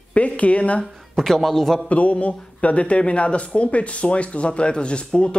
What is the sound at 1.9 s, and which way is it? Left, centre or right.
Speech, left.